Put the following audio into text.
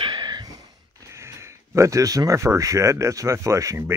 But this is my first shed. That's my flushing